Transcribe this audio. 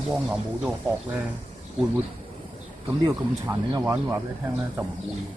蝸牛冇咗個殼咧，會唔會咁呢個咁殘忍嘅畫面話俾你聽咧，就唔會。